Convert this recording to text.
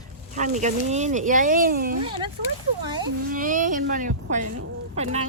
ทางนี้ก็มีนี่ยาย เฮ้ยอันนั้นสวยสวย นี่เห็นบ่เนี่ยข่อยนั่ง